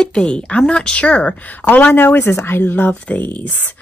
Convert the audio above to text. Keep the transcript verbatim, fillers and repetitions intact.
Be. I'm not sure. All I know is, is I love these.